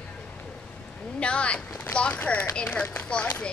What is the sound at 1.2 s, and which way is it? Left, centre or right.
A woman's voice, left.